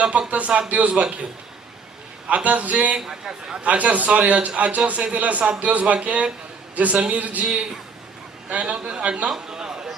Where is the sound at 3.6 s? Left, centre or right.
Right.